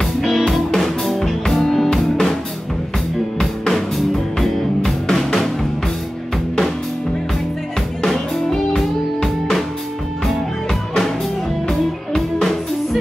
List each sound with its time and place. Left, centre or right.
0.0 s music: centre
3.3 s music: centre
8.1 s music: centre